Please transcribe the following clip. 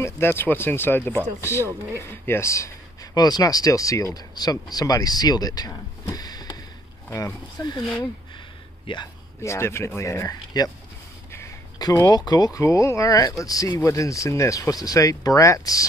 That's what's inside the box. Still sealed, right? Yes. Well, it's not still sealed. Somebody sealed it. Something there. Yeah, it's definitely in there. Yep. Cool, cool, cool. All right, let's see what is in this. What's it say? Bratz.